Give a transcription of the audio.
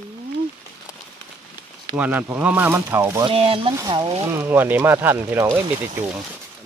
งวดนั้นพวกเฮามามันเฒ่าเบิด แม่น มันเฒ่า งวดนี้มาทันพี่น้องเอ้ย มีแต่จูม